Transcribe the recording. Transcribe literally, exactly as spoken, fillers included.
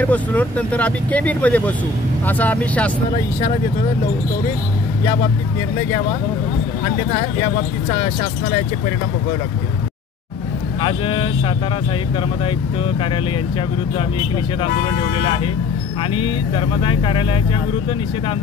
बसलो, नंतर आम्ही केबिनमध्ये बसू, असा आम्ही शासनाला इशारा देतो. लव त्वरित या बाबतीत निर्णय घ्यावा, अन्यथा या बाबतीत शासनाला याचे परिणाम भोगावे लागतील. आज सातारा सहाय्यक धर्मादाय आयुक्त कार्यालय यांच्या विरुद्ध आम्ही एक निषेध आंदोलन ठेवलेलं आहे आणि धर्मादाय कार्यालयाच्या विरुद्ध निषेध आंदोलन.